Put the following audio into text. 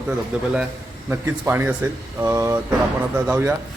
त्या धबधब्याला नक्कीच पाणी असेल. तर आपण आता जाऊया.